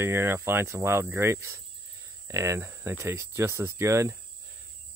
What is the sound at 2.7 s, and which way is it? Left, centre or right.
Speech, right.